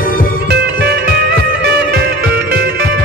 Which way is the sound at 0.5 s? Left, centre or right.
Right.